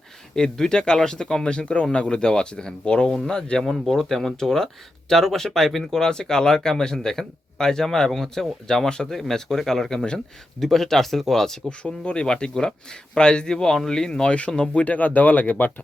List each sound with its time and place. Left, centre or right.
0.3 s speech: centre
3.6 s speech: centre
3.8 s speech: centre
11.8 s speech: left
14.3 s speech: left
14.8 s speech: left